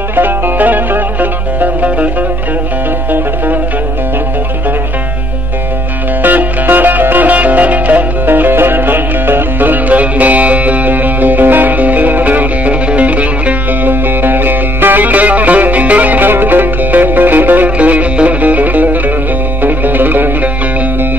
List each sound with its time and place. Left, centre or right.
0.1 s music: right
6.2 s music: right
14.0 s music: right